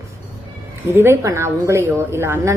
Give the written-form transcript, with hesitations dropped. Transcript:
இதுவே இப்போ நான் உங்களையோ இல்லை அண்ணன்.